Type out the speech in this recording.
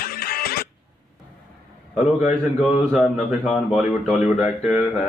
Hello guys and girls, I'm Naffay Khan, Bollywood Tollywood actor.